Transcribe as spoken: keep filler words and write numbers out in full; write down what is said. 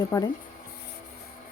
পারেন।